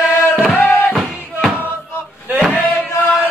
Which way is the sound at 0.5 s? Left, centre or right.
Left.